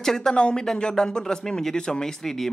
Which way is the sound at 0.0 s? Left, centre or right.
Centre.